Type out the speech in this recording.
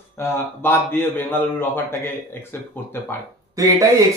বাদ দিয়ে বেঙ্গালুরুর অফারটাকে অ্যাকসেপ্ট করতে পারে। তো এটাই।